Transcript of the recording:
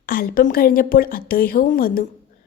അല്പം കഴിഞ്ഞപ്പോൾ അദ്ദേഹവും വന്നു.